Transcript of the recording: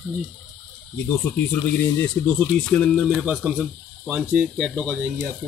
जी। ये 230 रुपये की रेंज है। इसके 230 के अंदर मेरे पास कम से कम 5-6 कैटलॉग आ जाएंगी आपको।